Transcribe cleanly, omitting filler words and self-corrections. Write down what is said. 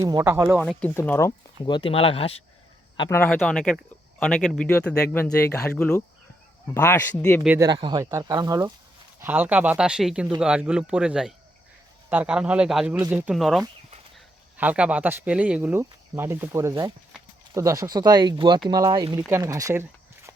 মোটা হলেও অনেক কিন্তু নরম গুয়াতেমালা ঘাস। আপনারা হয়তো অনেকের অনেকের ভিডিওতে দেখবেন যে এই ঘাসগুলো বাঁশ দিয়ে বেঁধে রাখা হয়। তার কারণ হলো হালকা বাতাসেই কিন্তু ঘাসগুলো পড়ে যায়। তার কারণ হলো ঘাসগুলো যেহেতু নরম, হালকা বাতাস পেলেই এগুলো মাটিতে পড়ে যায়। তো দর্শক শ্রোতা, এই গুয়াতেমালা আমেরিকান ঘাসের